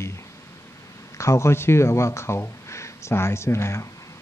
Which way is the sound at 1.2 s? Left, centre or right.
Left.